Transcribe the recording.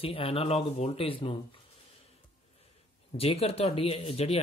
اینالاگ وولٹیج نوں، جیکر تہاڈی جیہڑی